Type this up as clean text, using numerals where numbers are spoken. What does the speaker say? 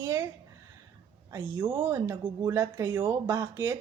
Here. Ayun, nagugulat kayo. Bakit?